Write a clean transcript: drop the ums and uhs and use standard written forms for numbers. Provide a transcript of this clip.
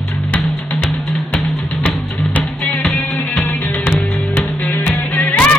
(no speech)